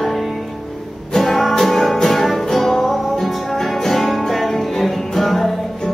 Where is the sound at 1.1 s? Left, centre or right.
Centre.